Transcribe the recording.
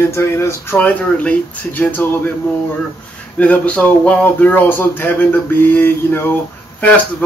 And it's trying to relate to Gento a little bit more in this episode while they're also having the big, you know, festival.